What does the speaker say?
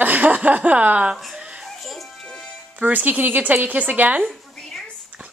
Brewski, can you give Teddy a kiss again?